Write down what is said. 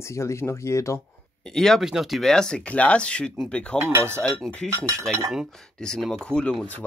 Sicherlich noch jeder. Hier habe ich noch diverse Glasschütten bekommen aus alten Küchenschränken. Die sind immer cool, um zu